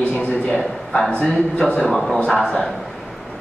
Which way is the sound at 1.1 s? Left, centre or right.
Left.